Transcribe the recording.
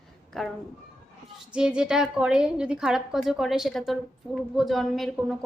কারণ যে যেটা করে, যদি খারাপ কাজও করে, সেটা তোর পূর্ব জন্মের কোনো।